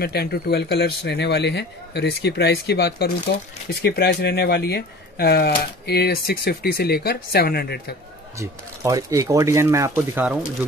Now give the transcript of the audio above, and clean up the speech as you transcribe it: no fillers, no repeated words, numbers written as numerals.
में 10 to 12 colours रहने वाले हैं। और इसकी प्राइस की बात करूँ तो इसकी प्राइस रहने वाली है 650 से लेकर 700 तक। जी। और एक और डिजाइन मैं आपको दिखा रहा हूँ जो।